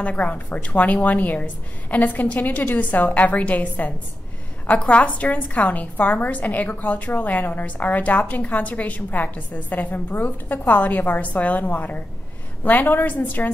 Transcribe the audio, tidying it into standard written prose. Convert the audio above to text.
On the ground for 21 years and has continued to do so every day since. Across Stearns County, farmers and agricultural landowners are adopting conservation practices that have improved the quality of our soil and water. Landowners in Stearns